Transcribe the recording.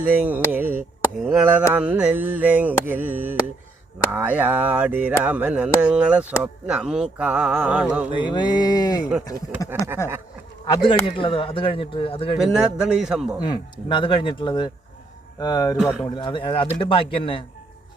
നിങ്ങൾ തന്നില്ലെങ്കിൽ നായാടി രാമനെ നിങ്ങൾ സ്വപ്നം കാണും. ദൈവമേ. അത് കഴിഞ്ഞിട്ടുള്ളത്, അത് കഴിഞ്ഞിട്ട് പിന്നെ ഇതാണ് ഈ സംഭവം. പിന്നെ അത് കഴിഞ്ഞിട്ടുള്ളത് ഒരു പാട്ടും കൂടി. അതിന്റെ ബാക്കി തന്നെ.